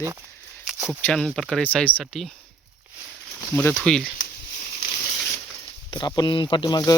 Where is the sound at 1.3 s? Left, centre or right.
Centre.